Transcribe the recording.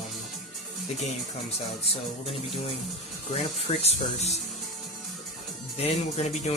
the game comes out. So we're going to be doing Grand Prix first, then we're going to be doing